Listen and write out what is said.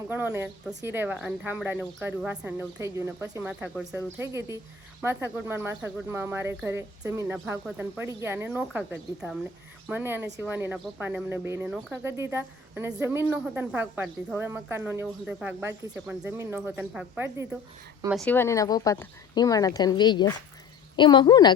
ગણો ને તો સિરેવા અને ઠામડાને એવું કર્યું, વાસણ ને એવું થઈ ગયું ને પછી માથાકૂટ શરૂ થઈ ગઈ હતી. માથાકૂટમાં ને માથાકૂટમાં અમારે ઘરે જમીનના ભાગ હોતન પડી ગયા અને નોખા કરી દીધા અમને, મને અને શિવાનીના પપ્પાને, અમને બેને નોખા કરી દીધા અને જમીનનો હોતન ભાગ પાડી દીધો. હવે મકાનનો ને એવો હોતન ભાગ બાકી છે, પણ જમીનનો હોતન ભાગ પાડી દીધો. એમાં શિવાનીના પપ્પા નિમાણા થઈને બે ગયા. એમાં હું ના.